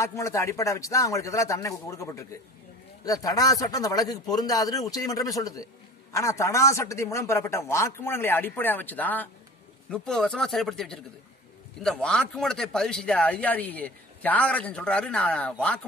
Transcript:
வாக்குமூலத்தை அடிப்படை வச்சுதான் அவங்களுக்கு எதிராக தண்டனை கொடுக்கப்பட்டிருக்கு. இந்த தடா சட்டம் அந்த வழக்குக்கு பொருந்தாதுன்னு உச்சநீதிமன்றமே சொல்லுது. ஆனா தடா சட்டத்தின் மூலம் பெறப்பட்ட வாக்குமூலங்களை அடிப்படையாக வச்சுதான் 30 வருஷமா சிறைப்படுத்தி வச்சிருக்குது. இந்த வாக்குமூலத்தை பதிவு செய்த அதிகாரி தியாகராஜன் சொல்றாரு, நான் வாக்கு